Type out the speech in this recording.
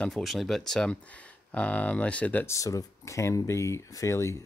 unfortunately, but they said that sort of can be fairly